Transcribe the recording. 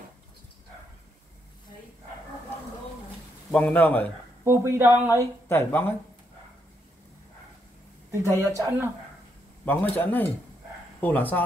បងដងហើយ ពូពីរដងហើយ តែបងហើយ ទីថៃអត់ឆ្អិនណា បងហើយឆ្អិនហើយពូឡើងស។